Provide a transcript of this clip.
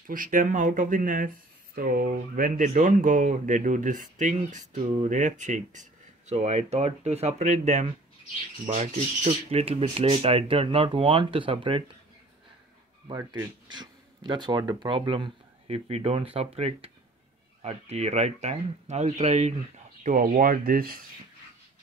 Push them out of the nest. So when they don't go, they do these things to their chicks. So I thought to separate them, but it took little bit late. I did not want to separate, but that's what the problem. If we don't separate at the right time, I'll try to avoid this.